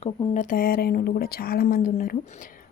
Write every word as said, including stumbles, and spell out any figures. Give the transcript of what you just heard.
కోకుండా తయారైన వాళ్ళు కూడా చాలామంది ఉన్నారు.